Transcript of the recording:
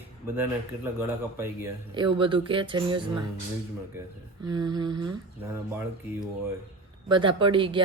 બધાને કેટલા ગળા કપાઈ ગયા છે. એવું બધું કે છે ન્યૂઝમાં. ન્યૂઝમાં કહે છે. હમ હમ હમ નાના બાળકી હોય. બધા પડી ગયા.